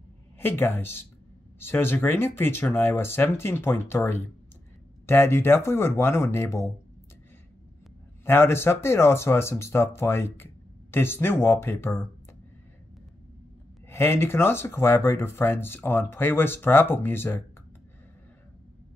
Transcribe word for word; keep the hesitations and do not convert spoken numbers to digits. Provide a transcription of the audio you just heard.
Hey guys, so there's a great new feature in i O S seventeen point three that you definitely would want to enable. Now this update also has some stuff like this new wallpaper, and you can also collaborate with friends on playlists for Apple Music.